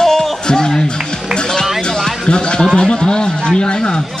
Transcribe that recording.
เป็นไง ครับอสมทมีอะไรเปล่า